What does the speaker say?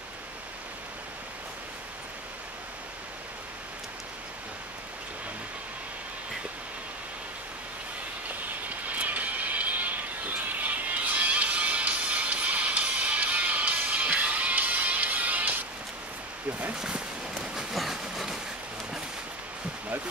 Ja, hej.